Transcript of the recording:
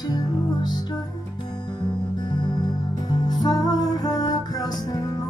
To Worcester, far across the